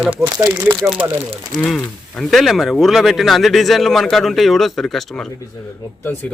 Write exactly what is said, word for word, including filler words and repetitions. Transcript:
కొత్త యూనిక్ అమ్మాలని వాళ్ళు. ఉమ్, అంతేలే మరి, ఊర్లో పెట్టిన అన్ని డిజైన్లు మన కాడ ఉంటే ఎవడొస్తారు కస్టమర్? డిజైన్ మొత్తం.